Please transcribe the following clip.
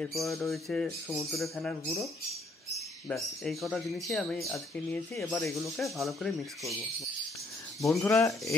এরপরে রয়েছে সমুদ্রের ফেনার গুঁড়ো। ব্যাস, এই কটা জিনিসই আমি আজকে নিয়েছি। এবার এগুলোকে ভালো করে মিক্স করব। বন্ধুরা,